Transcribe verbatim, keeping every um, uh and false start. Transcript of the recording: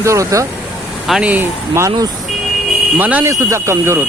कमजोर होतं आणि माणूस मनाने सुद्धा कमजोर होतो.